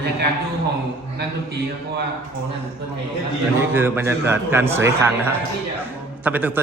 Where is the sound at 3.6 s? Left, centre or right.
Centre.